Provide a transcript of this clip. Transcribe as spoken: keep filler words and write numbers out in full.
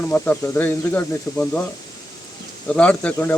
ಮಾತಾಡ್ತಾ ಇದ್ರೆ ಹಿಂದ್ಗಡೆ ನಿಂತು ಬಂದು ರಾಡ್ ತಗೊಂಡು.